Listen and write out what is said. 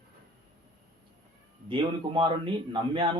దేవుని కుమారుణ్ణి నమ్మాను.